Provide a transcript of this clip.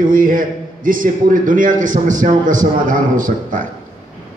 हुई है जिससे पूरी दुनिया की समस्याओं का समाधान हो सकता है।